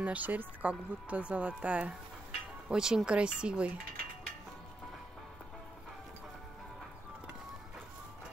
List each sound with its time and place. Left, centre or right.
0.0 s speech: right